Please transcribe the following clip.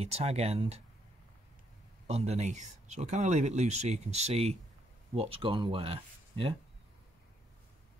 Your tag end underneath. So I kind of leave it loose so you can see what's gone where, yeah?